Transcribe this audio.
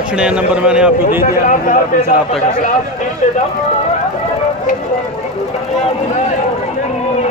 Number मैंने आपको दे दिया, आप उनसे राब्ता कर सकते हैं।